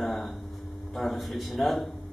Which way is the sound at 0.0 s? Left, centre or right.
Centre.